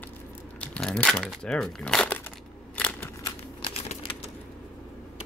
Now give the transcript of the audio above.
And this one is, there we go.